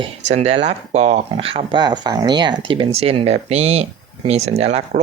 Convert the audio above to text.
สัญลักษณ์บอกนะครับว่าฝั่งเนี้ยที่เป็นเส้นแบบนี้มีสัญลักษณ์